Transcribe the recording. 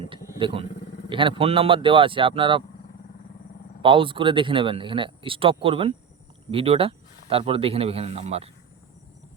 দেখুন, এখানে phone number দেওয়া আছে, আপনারা পাউজ করে দেখে নেবেন, এখানে স্টপ করবেন ভিডিওটা, তারপরে দেখে নেবেন এখানে নাম্বার।